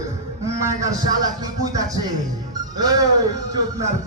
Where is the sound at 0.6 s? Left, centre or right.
Centre.